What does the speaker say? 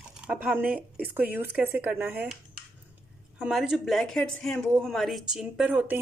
अब हमने इसको यूज़ कैसे करना है। हमारे जो ब्लैक हेड्स हैं वो हमारी चिन पर होते।